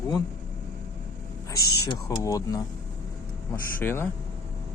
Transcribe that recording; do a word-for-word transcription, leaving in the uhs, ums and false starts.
Вон ще холодна машина.